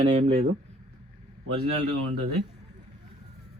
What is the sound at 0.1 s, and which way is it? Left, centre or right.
Speech, right.